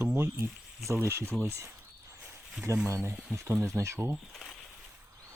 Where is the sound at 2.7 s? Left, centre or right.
Right.